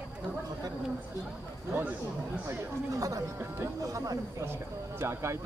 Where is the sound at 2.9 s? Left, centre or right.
Right.